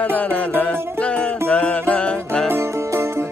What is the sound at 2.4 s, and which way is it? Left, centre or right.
Music, right.